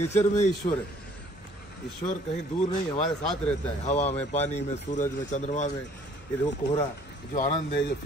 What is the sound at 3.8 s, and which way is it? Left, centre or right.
Speech, left.